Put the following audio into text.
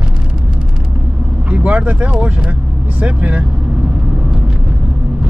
E guarda até hoje, né? E sempre, né?